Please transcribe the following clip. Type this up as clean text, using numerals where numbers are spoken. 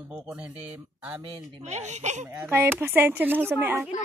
Buko na hindi amin, hindi may-ari. Kaya pasensya na ho sa may-ari.